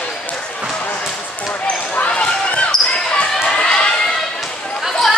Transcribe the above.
Well, they just scored and they're 1 up.